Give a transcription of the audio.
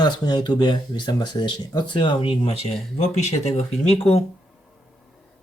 Swój na YouTubie, więc tam was serdecznie odsyłam. Link macie w opisie tego filmiku.